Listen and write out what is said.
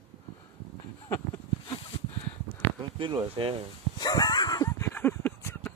Kuv twb luam xwb.